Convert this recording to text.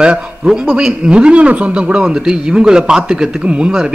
ரொம்பவே நெருங்கின சொந்தம் கூட வந்துட்டு இவங்களை பார்த்துக்கிறதுக்கு முன் வரவே.